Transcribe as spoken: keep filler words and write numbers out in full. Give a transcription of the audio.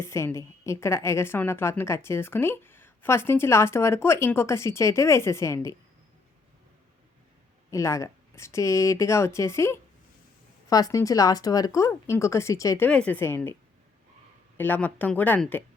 వేసేయండి. ఇక్కడ ఎగస్ట్రా ఉన్న క్లాత్ని కట్ చేసుకుని ఫస్ట్ నుంచి లాస్ట్ వరకు ఇంకొక స్టిచ్ అయితే వేసేసేయండి. ఇలాగ స్ట్రేట్గా వచ్చేసి ఫస్ట్ నుంచి లాస్ట్ వరకు ఇంకొక స్టిచ్ అయితే వేసేసేయండి. ఇలా మొత్తం కూడా అంతే.